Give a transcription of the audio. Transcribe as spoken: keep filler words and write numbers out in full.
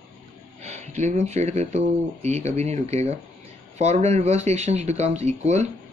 Equilibrium state पे तो ये कभी नहीं रुकेगा। Forward and reverse reactions becomes equal.